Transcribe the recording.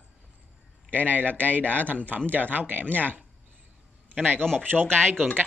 Cây này là cây đã thành phẩm chờ tháo kẽm nha. Cái này có một số cái Cường cắt.